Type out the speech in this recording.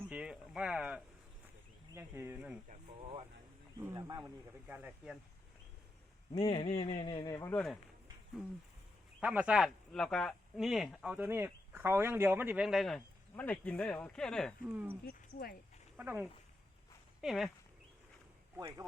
ที่ว่ายังสินั่น จากปอน มาวันนี้ก็เป็นการแลกเปลี่ยน นี่นี่นี่นี่นี่บังด้วยนี่ ธรรมชาติเราก็นี่เอาตัวนี้เขาอย่างเดียวมันสิเป็นไดหน่อยมันได้กินได้โอเคเลย พริกกล้วย มันต้องนี่ไหม กล้วยก็